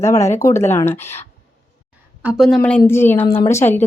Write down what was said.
വളരെ കൂടുതലാണ്. അപ്പോൾ നമ്മൾ എന്ത് ചെയ്യണം? നമ്മുടെ ശരീരത്തിൽ.